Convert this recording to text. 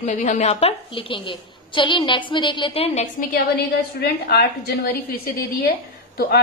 में भी हम यहाँ पर लिखेंगे। चलिए नेक्स्ट में देख लेते हैं, नेक्स्ट में क्या बनेगा स्टूडेंट। 8 जनवरी फिर से दे दी है, तो